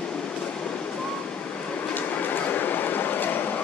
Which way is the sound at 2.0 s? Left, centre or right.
Left.